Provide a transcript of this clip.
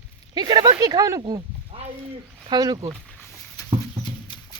इकडे बघ की, खाऊ नको, खाऊ नको.